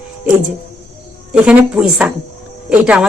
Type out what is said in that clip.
এই যে এখানে পুঁই শাক, এইটা।